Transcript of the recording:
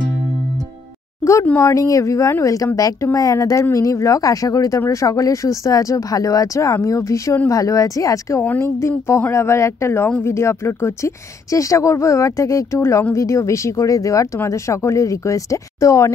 Good morning everyone, welcome back to my another mini vlog. আশা করি তোমরা সকলে সুস্থ আছো, ভালো আছো। আমিও ভীষণ ভালো আছি। আজকে অনেক দিন পর আবার একটা long video upload করছি। চেষ্টা করবো এবার থেকে একটু লং ভিডিও বেশি করে দেওয়ার, তোমাদের সকলের রিকোয়েস্টে। তো অনেক।